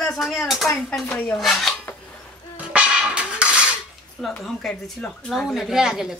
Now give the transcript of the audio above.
संगे पानि पानि करैया हमरा। ल तऽ हम काटि दै छी। ल लौ ने भए गेलै।